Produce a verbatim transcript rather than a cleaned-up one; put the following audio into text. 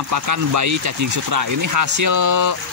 Penampakan bayi cacing sutra. Ini hasil.